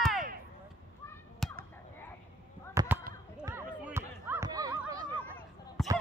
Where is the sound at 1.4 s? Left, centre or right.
Centre.